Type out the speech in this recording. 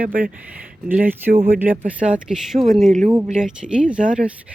Для цього, для посадки, що вони люблять. І зараз.